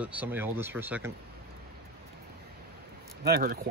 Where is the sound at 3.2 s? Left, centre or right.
Right.